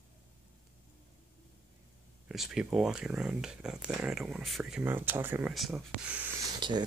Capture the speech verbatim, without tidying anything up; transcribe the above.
There's people walking around out there. I don't want to freak them out talking to myself. Okay.